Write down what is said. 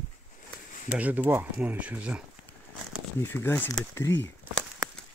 Даже два. Вон еще за. Нифига себе, три.